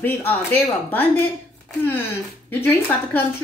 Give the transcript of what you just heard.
Be very abundant. Your dream's about to come true.